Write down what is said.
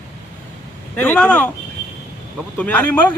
नाही, घेऊन आलो. बाबू, तुम्ही आणि मग.